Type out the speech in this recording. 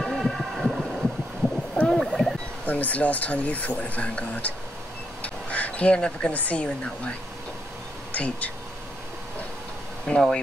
When was the last time you fought in a vanguard? He ain't never gonna see you in that way. Teach. I know.